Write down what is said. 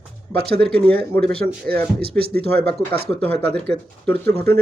বাচ্চাদেরকে নিয়ে motivation speech দিতে হয় বা কাজ করতে হয়, তাদেরকে চরিত্র গঠনের।